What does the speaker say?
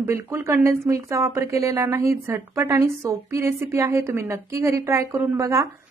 बिलकुल कंडेन्स मिल्कचा वापर केलेला नाही. झटपट आणि सोपी रेसिपी आहे, तुम्ही नक्की घरी ट्राय करून बघा.